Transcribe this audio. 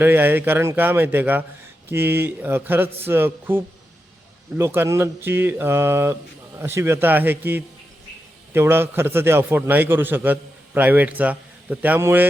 आहे. कारण का माहिती आहे का की खरंच खूप लोकांची अशी व्यथा आहे की तेवढा खर्च ते अफोर्ड नाही करू शकत प्रायव्हेटचा, तर त्यामुळे.